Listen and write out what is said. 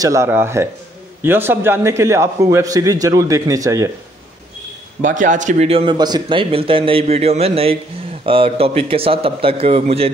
चला रहा है। यह सब जानने के लिए आपको वेब सीरीज जरूर देखनी चाहिए। बाकी आज की वीडियो में बस इतना ही, मिलता है नई वीडियो में नई टॉपिक के साथ। तब तक मुझे।